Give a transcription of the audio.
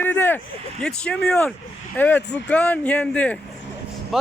Geride yetişemiyor. Evet, Furkan yendi.